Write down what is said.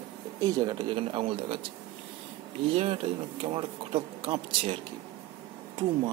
এই জায়গাটা যেখানে আঙুল দেখাচ্ছে, এই জায়গাটা যেন কেমন একটা হঠাৎ কাঁপছে আর কি, টু।